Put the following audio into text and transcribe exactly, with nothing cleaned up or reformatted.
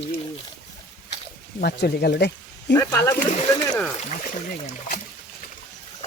মাছ চলে গেল রে। আরে পালাগুলো তুলে নে না। মাছ চলে গেল।